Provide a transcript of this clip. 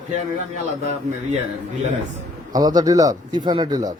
ফ্যানের আমি আলাদা আপনার ইয়ে ডিলার আছি। আলাদা ডিলার? কি ফ্যানের ডিলার?